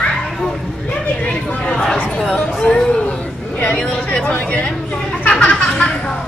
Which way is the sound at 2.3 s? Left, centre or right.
Centre.